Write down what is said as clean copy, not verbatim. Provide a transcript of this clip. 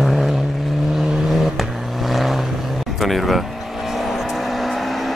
To nejrve.